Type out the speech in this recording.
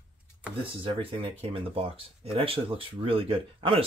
This is everything that came in the box. It actually looks really good. I'm going to